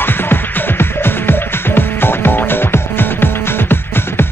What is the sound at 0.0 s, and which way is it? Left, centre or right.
Music, left.